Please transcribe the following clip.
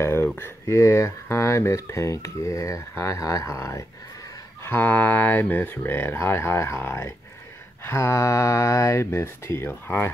Folks. Yeah, hi, Miss Pink. Yeah, hi, hi, hi. Hi, Miss Red. Hi, hi, hi. Hi, Miss Teal. Hi,